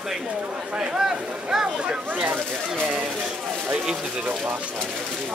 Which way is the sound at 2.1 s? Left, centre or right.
Right.